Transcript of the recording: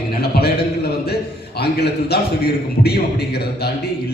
ஏன்னா பல இடங்களில் வந்து ஆங்கிலத்தில் தான் சொல்லியிருக்க முடியும் அப்படிங்கிறத தாண்டி.